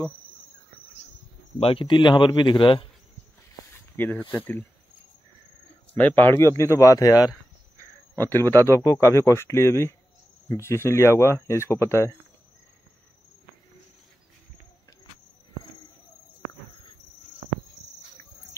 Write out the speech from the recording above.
बाकी तिल यहाँ पर भी दिख रहा है, ये देख सकते हैं तिल। भाई पहाड़ की अपनी तो बात है यार। और तिल बता दो आपको काफ़ी कॉस्टली है अभी, जिसने लिया होगा ये इसको पता है।